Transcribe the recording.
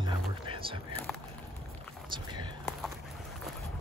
Work pants up here. It's okay.